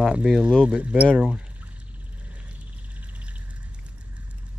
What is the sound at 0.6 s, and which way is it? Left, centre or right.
Speech, right.